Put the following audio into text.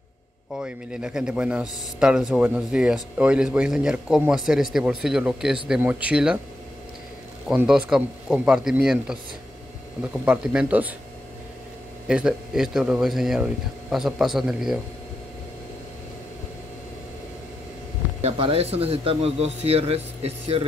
Hoy, mi linda gente, buenas tardes o buenos días. Hoy les voy a enseñar cómo hacer este bolsillo, lo que es de mochila, con dos compartimientos. Con dos compartimentos. Esto lo voy a enseñar ahorita, paso a paso en el video. Ya, para eso necesitamos dos cierres. Este cierre.